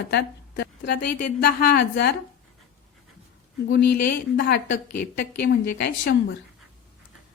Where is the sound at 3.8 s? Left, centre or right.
Left.